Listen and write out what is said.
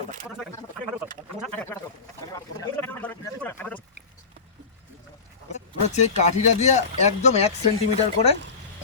হচ্ছে এই কাঠিটা দিয়ে একদম 1 সেন্টিমিটার করে।